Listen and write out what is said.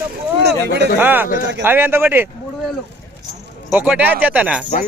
అవి ఎంత ఒకటి? ఒక్కటే జతనా?